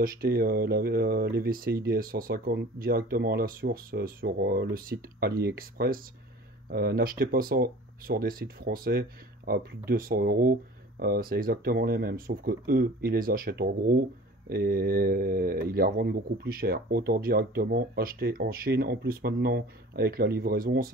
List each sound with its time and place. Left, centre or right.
0.0 s speech: right